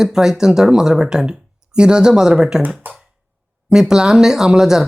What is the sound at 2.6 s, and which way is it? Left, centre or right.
Speech, right.